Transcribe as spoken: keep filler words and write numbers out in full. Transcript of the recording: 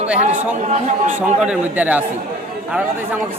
এখানে খুব সংকটের মধ্যে আছি। আর কথা হচ্ছে আমাকে।